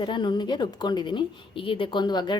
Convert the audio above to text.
ಥರ ನುಣ್ಣಗೆ ರುಬ್ಕೊಂಡಿದ್ದೀನಿ. ಈಗ ಇದಕ್ಕೊಂದು ಒಗ್ಗರಣೆ.